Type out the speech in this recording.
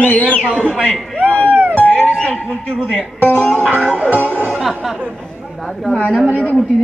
7,000 ರೂಪಾಯಿ ಏರಿಸ್ಕೊಂಡು ಕುಂತಿರುವುದೇ. ಮಾನ ಮರ್ಯಾದೆ ಹುಟ್ಟಿದೆ.